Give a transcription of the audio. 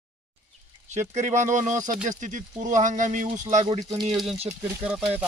शेतकरी बांधवांनो, सद्यस्थितीत पूर्व हंगामी ऊस लागवडीचं नियोजन शेतकरी करत आहेत.